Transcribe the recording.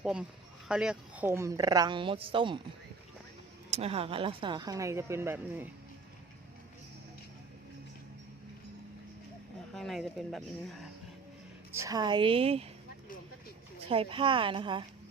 โคมเขาเรียกโคมรังมดส้ม นะคะลักษณะข้างในจะเป็นแบบนี้ ข้างในจะเป็นแบบนี้นะคะ ใช้ ผ้านะคะ